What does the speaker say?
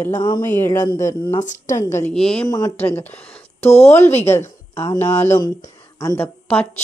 எல்லாமே இழந்து நஷ்டங்கள், ஏமாற்றங்கள், தோல்விகள். ஆனாலும் அந்த